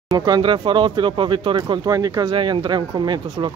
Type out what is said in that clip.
Siamo con Andrea Farolfi dopo la vittoria col Twine di Casei. Andrea, un commento sulla